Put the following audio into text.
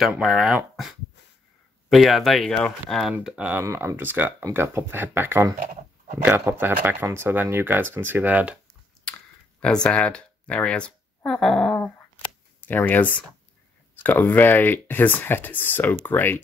don't wear out. But yeah, there you go. And I'm gonna pop the head back on. I'm gonna pop the head back on so then you guys can see the head. There's the head. There he is. There he is. He's got a very... His head is so great.